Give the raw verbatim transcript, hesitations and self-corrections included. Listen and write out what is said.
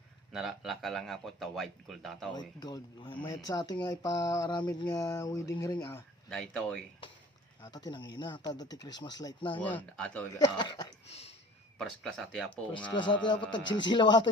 Nalaka lang apo ta white gold data oy. White gold. Mayat sa ating nga ipaaramid nga wedding ring ah. Daytoy. Ata tinangina, ata dati Christmas light na nga. One ato ah, first class ati apo. First class ati apo tagsilsilaw ato.